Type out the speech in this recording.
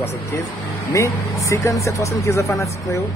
75. Men 57 75 la fanatik mwen yo.